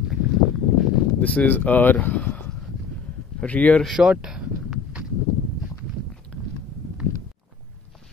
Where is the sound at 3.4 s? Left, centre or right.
Left.